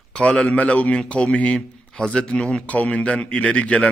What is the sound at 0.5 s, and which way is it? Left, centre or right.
A man's voice, left.